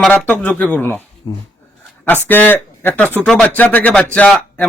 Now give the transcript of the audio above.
মারাত্মক ঝুঁকিপূর্ণ। আজকে একটা ছোট বাচ্চা থেকে বাচ্চা।